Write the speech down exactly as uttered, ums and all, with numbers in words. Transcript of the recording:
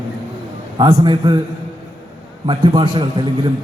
ആ സമയത്ത് മറ്റു ഭാഷകൾ, തെലുങ്കിലും.